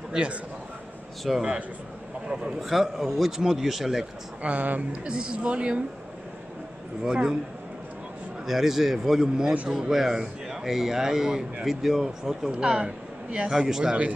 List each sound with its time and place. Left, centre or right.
0.1 s a man's voice: centre
1.3 s a man's voice: centre
2.2 s a man's voice: centre
2.6 s a man's voice: centre
4.4 s a woman's voice: right
5.0 s a woman's voice: centre
7.0 s a man's voice: centre
8.5 s a man's voice: centre
13.5 s a man's voice: centre